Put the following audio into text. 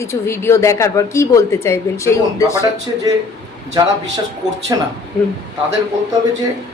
কিছু ভিডিও দেখার পর কি বলতে চাইবেন সেই উদ্দেশ্যে? দেখুন, ব্যাপারটা হচ্ছে যে যারা বিশ্বাস করছে না তাদের বলতে হবে যে